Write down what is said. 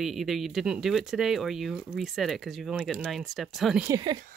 Either you didn't do it today or you reset it because you've only got 9 steps on here.